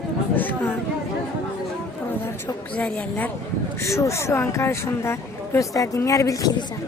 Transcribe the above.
Şu an buralar çok güzel yerler. Şu an karşımda gösterdiğim yer bir kilise.